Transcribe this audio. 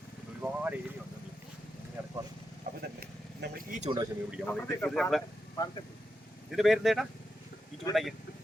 ഒരുപാട് ഏരിയ ഉണ്ട്, ഇങ്ങനെ നടക്കുവാണ്. അപ്പോൾ തന്നെ നമ്മൾ ഈ ചൂണ്ട വെച്ച് മീൻ പിടിക്കാൻ പോകുന്നത്. ഇത് നമ്മളെ ഇതിന്റെ പേരെന്തേട്ടാ ഈ ചൂണ്ടയ്ക്ക്?